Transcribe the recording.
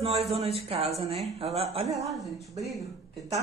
Nós, dona de casa, né? Olha lá, gente, o brilho que tá.